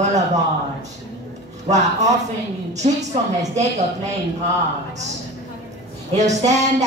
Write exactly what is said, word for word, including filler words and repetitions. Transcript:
Boulevard, while offering you tricks from his deck of playing cards. He'll stand.